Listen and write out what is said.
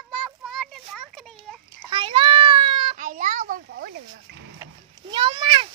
បងប្អូនទាំងអស់គ្នា Hello Hello បងប្អូនទាំងអស់គ្នាខ្ញុំ។